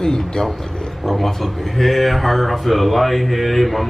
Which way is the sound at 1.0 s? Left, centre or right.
Centre.